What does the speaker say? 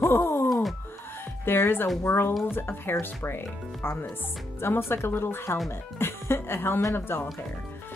Oh, there's a world of hairspray on this. It's almost like a little helmet, a helmet of doll hair.